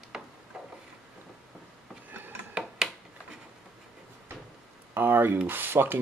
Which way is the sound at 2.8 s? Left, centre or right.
Centre.